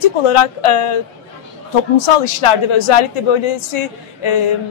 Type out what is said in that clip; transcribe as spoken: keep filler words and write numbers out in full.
Olarak e, toplumsal işlerde ve özellikle böylesi e,